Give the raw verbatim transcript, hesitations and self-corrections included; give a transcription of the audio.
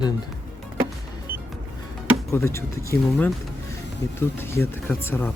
Ходить у такий момент, і тут є така царапка.